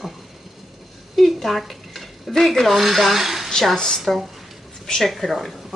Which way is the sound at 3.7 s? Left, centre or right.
Centre.